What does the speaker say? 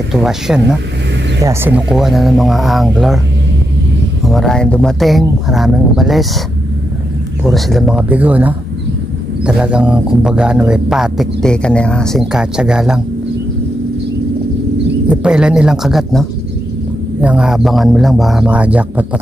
Sitwasyon, no? Kaya sinukuha na ng mga angler. Maraming dumating, maraming umalis. Puro sila mga bigo, no? Talagang kumbaga ano eh, patik-tikan na yung asing katsaga lang. May pa ilan-ilang kagat, no? Yung abangan mo lang, baka maka-jackpot pa.